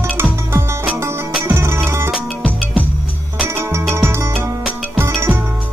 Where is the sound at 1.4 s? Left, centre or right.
Right.